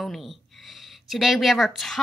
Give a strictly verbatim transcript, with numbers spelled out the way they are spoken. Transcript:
Today we have our top.